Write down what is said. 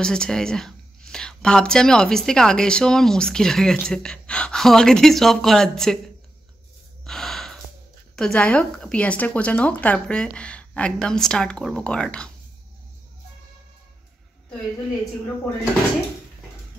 বসেছে, এই যে ভাবছে আমি অফিস থেকে আগে এসেও আমার মুশকিল হয়ে গেছে, আমাকে দিয়ে সব করাচ্ছে। তো যাই হোক, পেঁয়াজটা কোচানো হোক, তারপরে একদম স্টার্ট করব করাটা। তো এই যে লেচিগুলো করে নিচ্ছি।